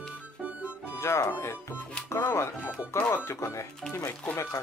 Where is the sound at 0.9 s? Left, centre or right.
Left.